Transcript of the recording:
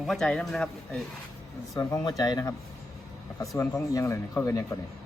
หัวใจนำนะครับ ไอ้ส่วนของหัวใจนะครับ แล้วก็ส่วนของอิหยังเลยนี่ เขาเอิ้นหยังก่อนนี่